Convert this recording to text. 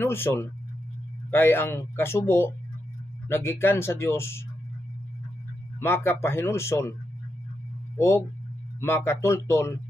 Hinulsol, kay ang kasubo nagikan sa Dios makapahinulsol og makatultol.